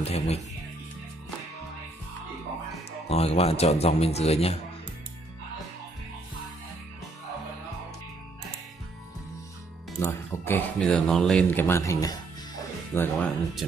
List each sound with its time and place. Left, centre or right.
0.0 s a man's voice: centre
3.1 s a man's voice: centre
9.9 s speech: centre